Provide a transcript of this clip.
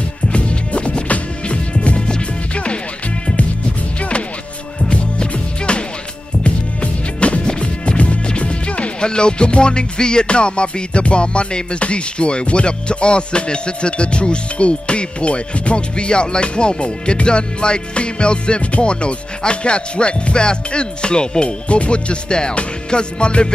Hello, good morning, Vietnam. I be the bomb. My name is Destroy. What up to arsonists and to the true school B-boy. Punks be out like Cuomo. Get done like females in pornos. I catch wreck fast in slow-mo. Go put your style, cause my lyrics.